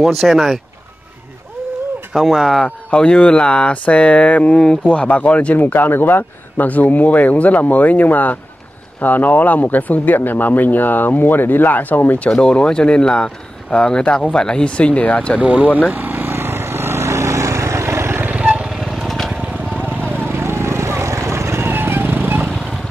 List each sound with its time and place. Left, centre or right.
0.0 s speech: centre
2.1 s speech: centre
2.6 s speech: centre
5.7 s speech: left
12.3 s speech: centre
15.4 s speech: right
15.9 s vehicle: right
18.2 s vehicle: right
18.8 s vehicle: centre
19.1 s lawn mower: centre
20.2 s vehicle: right